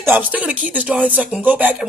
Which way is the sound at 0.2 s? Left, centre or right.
Right.